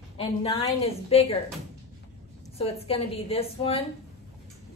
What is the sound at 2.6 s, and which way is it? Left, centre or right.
A woman's voice, centre.